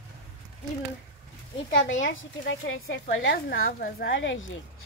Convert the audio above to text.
E também acho que vai crescer folhas novas, olha, gente.